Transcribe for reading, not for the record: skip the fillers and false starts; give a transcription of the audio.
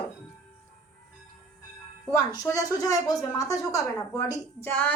1, সোজা সোজা হয়ে বসবে, মাথা ঝোঁকাবে না, বডি যা।